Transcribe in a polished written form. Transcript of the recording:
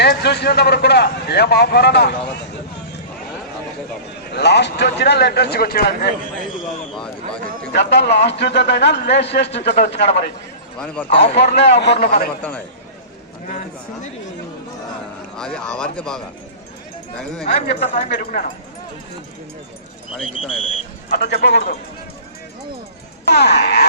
నేను చూసినంత వరకు కూడా ఏం ఆఫర్ అన్నా, లాస్ట్ వచ్చినా లేటెస్ట్ వచ్చినా అంతే. జత లాస్ట్ జత అయినా లేటెస్ట్ జత వచ్చినాడు మరి. ఆఫర్లే ఆఫర్లు మరి. అది ఆ వారితే బాగా. టైం చెప్తా, టైం పెట్టుకున్నాను. అట్లా చెప్పకూడదు.